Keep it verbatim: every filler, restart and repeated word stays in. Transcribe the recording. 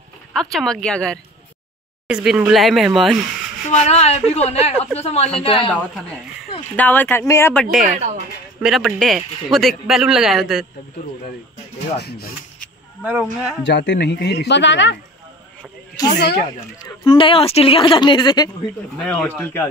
अब चमक गया घर। इस बिन बुलाए मेहमान। तुम्हारा आया भी कौन है? अपना सामान लेने आया। दावत खाने आए। दावत खा, मेरा बर्थडे है, मेरा बर्थडे है। वो देख बैलून लगाया उधर। तभी तो रो रहा है। कोई बात नहीं भाई, मैं रहूंगा। जाते नहीं कहीं रिश्ते बताना। पुराने। किसी नए के आ जाने। नए हॉस्टल के आ जाने से। नए हॉस्टल के।